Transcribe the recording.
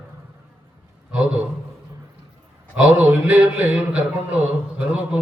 ಹೌದು, ಅವರು ಇಲ್ಲೇ ಇರ್ಲಿ, ಇವ್ರು ಕರ್ಕೊಂಡು ಸ್ವರ್ಗಕ್ಕೆ.